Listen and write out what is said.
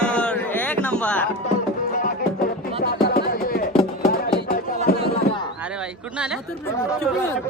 एक नंबर. अरे भाई, कुठून आले?